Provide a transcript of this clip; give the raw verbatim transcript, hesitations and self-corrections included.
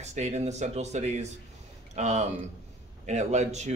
Stayed in the central cities, um, and it led to.